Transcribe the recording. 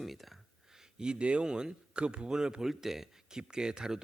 이 내용은 그 부분을 볼 때 깊게 다루도록.